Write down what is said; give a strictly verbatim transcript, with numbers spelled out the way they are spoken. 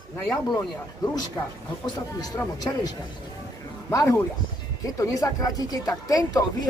Na jabloniach, hruškách a ostatných stromoch, čerešniach, marhuliach. Keď to nezakratíte, tak tento